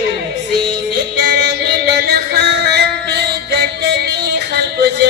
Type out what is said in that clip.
سینیټر هلال خان دی ګټلی خلکو.